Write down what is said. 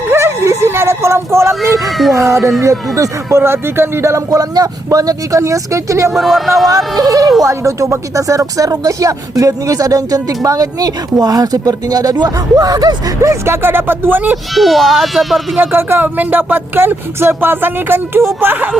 Guys, di sini ada kolam-kolam nih. Wah, dan lihat tuh guys, perhatikan di dalam kolamnya banyak ikan hias kecil yang berwarna-warni. Wah, coba kita serok-serok guys ya. Lihat nih guys, ada yang cantik banget nih. Wah, sepertinya ada dua. Wah guys, kakak dapat dua nih. Wah, sepertinya kakak mendapatkan sepasang ikan cupang.